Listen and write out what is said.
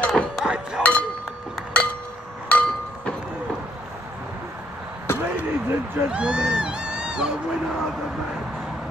I tell you. Ladies and gentlemen, the winner of the match.